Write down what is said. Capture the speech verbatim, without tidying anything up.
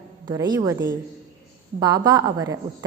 ದೊರೆಯುವುದೇ? ಬಾಬಾ ಅವರ ಉತ್ತರ.